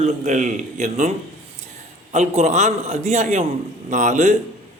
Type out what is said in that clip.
கொள்ளுங்கள் என்னும் அல் குர்ஆன் அத்தியாயம் 4.